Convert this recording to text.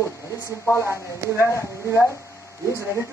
Very simple and anywhere and everywhere is ready to.